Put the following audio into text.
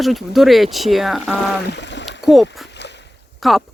Кажуть, до речі, коп, кап.